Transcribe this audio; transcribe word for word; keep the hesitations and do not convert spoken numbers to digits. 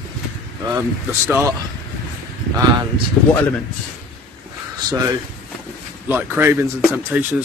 Um, the start and What elements? So, like cravings and temptations.